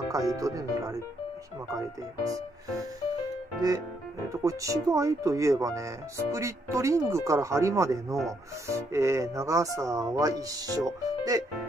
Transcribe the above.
赤い糸で巻かれています。で、これ違いといえばね、スプリットリングから針までの、長さは一緒。で、